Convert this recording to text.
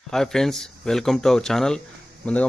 Hi friends, welcome to our channel. ముందుగా.